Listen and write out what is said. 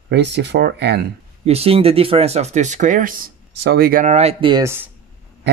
Raised to 4n. You're seeing the difference of two squares? So we're gonna write this.